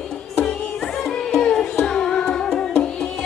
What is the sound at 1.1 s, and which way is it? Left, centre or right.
Music, centre.